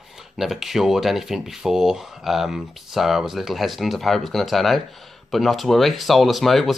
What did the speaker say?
Never cured anything before, so I was a little hesitant of how it was going to turn out. But not to worry, Solar Smoke was